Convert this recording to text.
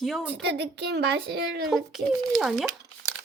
귀여운 진짜 느낌 마시멜로 느낌. 토끼 아니야?